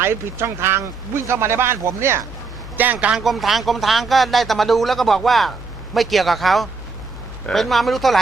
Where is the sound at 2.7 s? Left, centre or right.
Right.